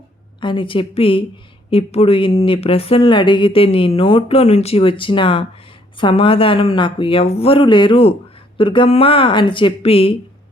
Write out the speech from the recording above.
అని చెప్పి, ఇప్పుడు ఇన్ని ప్రశ్నలు అడిగితే నీ నోట్లో నుంచి వచ్చిన సమాధానం నాకు ఎవ్వరూ లేరు దుర్గమ్మ అని చెప్పి.